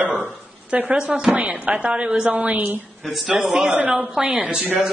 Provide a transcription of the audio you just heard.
It's a Christmas plant. I thought it was only It's still a seasonal plant. And she has